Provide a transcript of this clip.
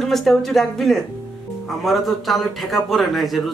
মাছটা তুই রাখবি না? আমারও তো চালের ঠেকা পড়ে নাই যে।